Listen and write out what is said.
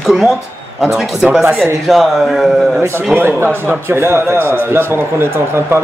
Commente un truc qui s'est passé il y a déjà 5 minutes. Non, je suis dans le turfu. Et là, pendant qu'on était en train de parler.